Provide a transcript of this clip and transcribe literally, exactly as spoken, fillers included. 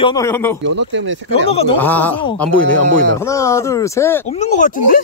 연어 연어. 연어 때문에 색깔이 연어가 너무 아, 안 보이네, 안 보이네. 하나, 둘, 셋. 없는 것 같은데?